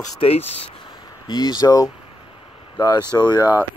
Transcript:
Steeds hier zo. Daar zo, ja.